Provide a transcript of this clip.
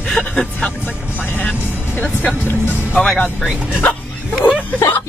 Sounds like a plan. Okay, let's go to the. Oh my god, break.